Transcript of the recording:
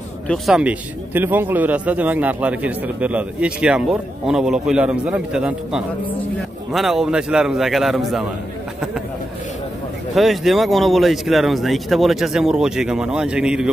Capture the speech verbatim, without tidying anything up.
To'qson besh. Telefon qilaverasizlar, demak narxlari kelishtirib beriladi. Echki ham bor, ona bola qo'ylarimizdan ham bittadan tuqqan. Mana obunachilarimiz, akalarimizdan mana. Xo'sh, demak ona bola echkilarimizdan ikkita bolachasi ham urg'ochi ekan mana, anchagina yirik.